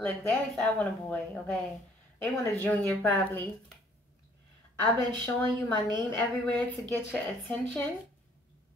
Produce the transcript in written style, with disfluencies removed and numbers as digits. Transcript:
Look, Daddy said I want a boy, okay? They want a junior probably. I've been showing you my name everywhere to get your attention.